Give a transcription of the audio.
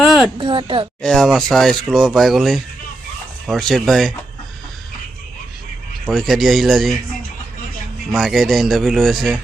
ঘটক। এয়া আমাৰ ছাৰ স্কুলৰ পৰা পাই গ'লহি। হৰ্ষিত ভাই পৰীক্ষা দি আহিল আজি। মাকে এতিয়া ইণ্টাৰভিউ লৈ আছে।